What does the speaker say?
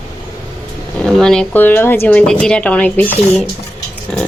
মানে করলা ভাজির মধ্যে জিরাটা অনেক বেশি।